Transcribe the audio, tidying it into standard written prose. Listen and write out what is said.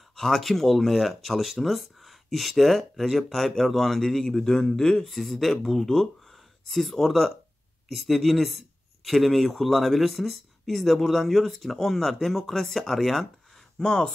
Hakim olmaya çalıştınız. İşte Recep Tayyip Erdoğan'ın dediği gibi döndü, sizi de buldu. Siz orada istediğiniz kelimeyi kullanabilirsiniz. Biz de buradan diyoruz ki onlar demokrasi arayan masum.